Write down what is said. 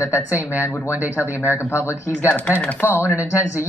That that same man would one day tell the American public he's got a pen and a phone and intends to.